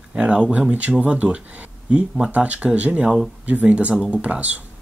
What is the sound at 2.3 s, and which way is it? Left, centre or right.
Speech, right.